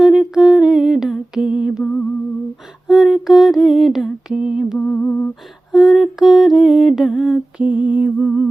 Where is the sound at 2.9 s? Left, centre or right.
Centre.